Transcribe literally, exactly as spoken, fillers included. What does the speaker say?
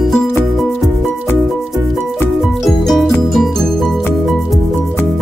(no speech)